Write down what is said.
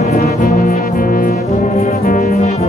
(no speech)